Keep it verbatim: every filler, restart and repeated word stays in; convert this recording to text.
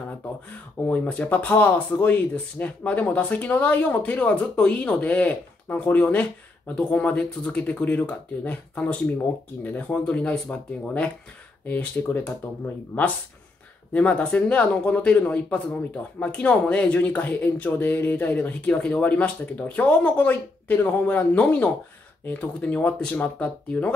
なと思います。やっぱパワーはすごいですしね。まあでも打席の内容もテルはずっといいので、まあこれをね、まあ、どこまで続けてくれるかっていうね、楽しみも大きいんでね、本当にナイスバッティングをね、えー、してくれたと思います。で、まあ打線ね、あの、このテルの一発のみと。まあ昨日もね、じゅうにかい延長でゼロ対ゼロの引き分けで終わりましたけど、今日もこのテルのホームランのみの、えー、得点に終わってしまったっていうのが、